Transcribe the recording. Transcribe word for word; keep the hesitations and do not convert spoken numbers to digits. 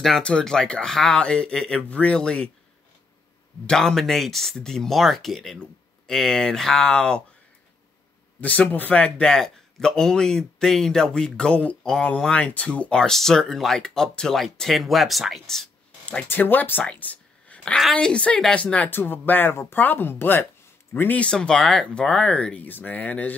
Down to it, like how it, it, it really dominates the market, and and how the simple fact that the only thing that we go online to are certain, like up to like ten websites. Like ten websites. I ain't saying that's not too bad of a problem, but we need some vari- varieties, man. It's